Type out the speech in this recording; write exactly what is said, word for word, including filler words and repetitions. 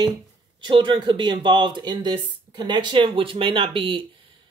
Children could be involved in this connection, which may not be